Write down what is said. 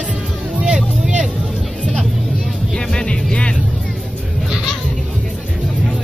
Estuvo bien, estuvo bien. Bien, Benny, bien.